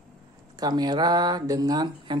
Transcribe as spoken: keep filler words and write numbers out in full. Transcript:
kamera dengan handphone.